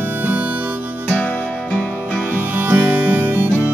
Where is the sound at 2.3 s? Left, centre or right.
Right.